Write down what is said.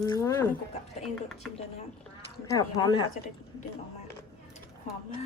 ไม่กรุบกรับตัวเองดูชิมตัวเนื้อ แซ่บหอมเลยค่ะ จะได้ดึงออกมา หอมมาก